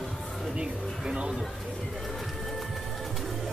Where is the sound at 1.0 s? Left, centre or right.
Right.